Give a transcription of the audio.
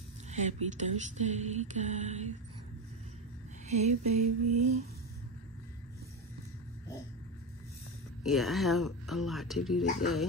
Happy Thursday, guys. Hey, baby. Yeah, I have a lot to do today.